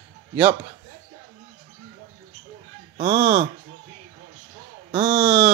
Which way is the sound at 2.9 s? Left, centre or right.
Centre.